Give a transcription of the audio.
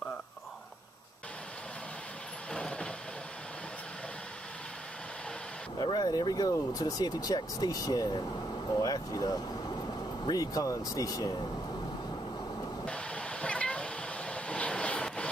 Wow. All right, here we go to the safety check station. Oh, actually the recon station.